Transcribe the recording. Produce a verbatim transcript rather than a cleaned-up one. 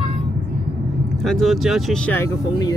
他说就要去下一个锋利的。